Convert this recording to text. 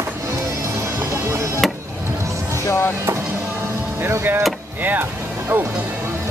Shot. It'll go. Yeah. Oh.